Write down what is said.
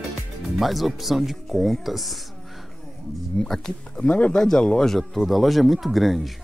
Mais opção de contas. Aqui, na verdade, a loja toda, a loja é muito grande.